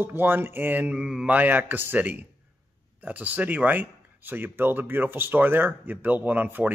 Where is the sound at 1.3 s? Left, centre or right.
Right.